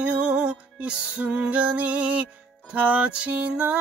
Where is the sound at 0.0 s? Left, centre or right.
Centre.